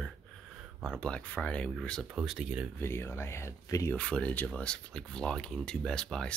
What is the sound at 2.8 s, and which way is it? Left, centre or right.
Speech, left.